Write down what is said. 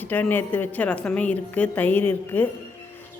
நேற்று வச்ச ரசமே இருக்குது, தயிர் இருக்குது.